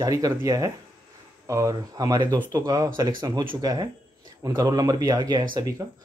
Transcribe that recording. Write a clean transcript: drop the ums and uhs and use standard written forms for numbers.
जारी कर दिया है और हमारे दोस्तों का सिलेक्शन हो चुका है, उनका रोल नंबर भी आ गया है सभी का।